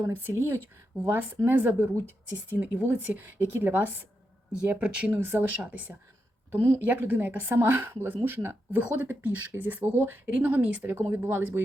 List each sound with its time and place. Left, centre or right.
0.0 s speech: right; by 5.1 s centre
5.2 s speech: right
5.5 s speech: right
6.5 s speech: right
6.7 s speech: right
8.8 s speech: right
10.9 s speech: right